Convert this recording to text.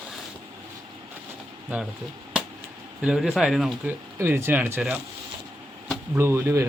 ഇതടുത്ത് ഇതിലൊരു സാരി നമുക്ക് വിരിച്ച് കാണിച്ചു തരാം. ബ്ലൂവിൽ വരുന്ന.